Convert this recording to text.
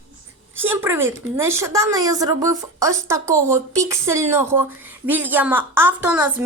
Всім привіт! Нещодавно я зробив ось такого піксельного Вільяма Афтона з.